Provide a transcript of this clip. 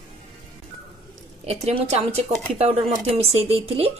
ଏଥିରେ ମୁଁ ଚାମଚେ coffee powder ମଧ୍ୟ ମିଶାଇ ଦେଇଥିଲି।